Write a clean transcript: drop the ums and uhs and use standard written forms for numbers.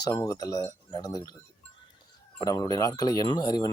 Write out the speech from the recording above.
சமூகத்தில் நடந்துக்கிட்டு இருக்குது. இப்போ நம்மளுடைய நாட்களை என்ன அறிவை.